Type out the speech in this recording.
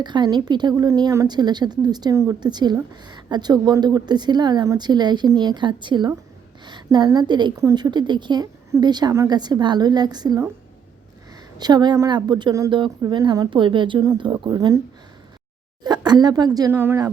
খায়নি, পিঠাগুলো নিয়ে আমার ছেলের সাথে দুষ্টামি করতেছিল আর চোখ বন্ধ করতেছিল, আর আমার ছেলে এসে নিয়ে খাচ্ছিল। নানাতির এই খুনসুটি দেখে বেশ আমার কাছে ভালোই লাগছিল। সবাই আমার আব্বুর জন্য দোয়া করবেন, আমার পরিবারের জন্য দোয়া করবেন। আল্লাহ পাক যেন আমার।